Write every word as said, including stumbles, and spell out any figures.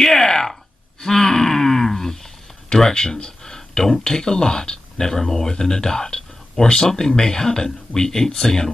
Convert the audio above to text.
Yeah! Hmm. Directions. Don't take a lot, never more than a dot. Or something may happen. We ain't saying.